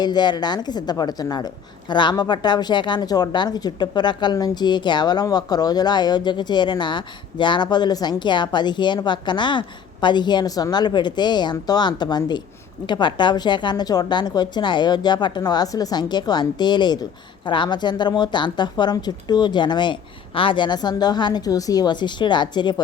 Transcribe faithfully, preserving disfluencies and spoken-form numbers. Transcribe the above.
బయలుదేరడానికి సిద్ధపడుతున్నాడు. రామ పట్టాభిషేకాన్ని చూడడానికి చుట్టుప్రక్కల నుంచి కేవలం ఒక్క రోజులో అయోధ్యకు చేరిన జానపదుల సంఖ్య పదిహేను పక్కన పదిహేను సున్నాలు పెడితే ఎంతో అంతమంది. ఇంకా పట్టాభిషేకాన్ని చూడడానికి వచ్చిన అయోధ్య పట్టణ వాసుల సంఖ్యకు అంతే లేదు. రామచంద్రమూర్తి అంతఃపురం చుట్టూ జనమే. ఆ జనసందోహాన్ని చూసి వశిష్ఠుడు ఆశ్చర్యపోయాడు.